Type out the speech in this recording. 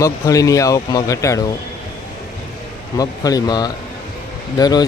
મગફળીની આવકમાં ઘટાડો. મગફળીમાં દરરોજ.